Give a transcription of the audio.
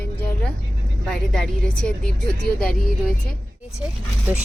রেঞ্জাররা বাইরে দাঁড়িয়ে রয়েছে, দীপজ্যোতিও দাঁড়িয়ে রয়েছে। তো।